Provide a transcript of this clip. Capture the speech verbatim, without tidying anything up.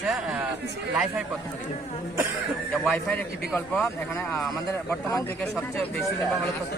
Life high পদ্ধতি, ওয়াইফাইয়ের একটি বিকল্প। এখানে আহ, আমাদের বর্তমান যুগে সবচেয়ে বেশি নির্ভর হলো তথ্য।